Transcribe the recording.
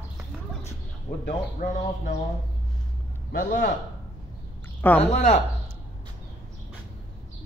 Well, don't run off, Noah. Madalena! Madalena!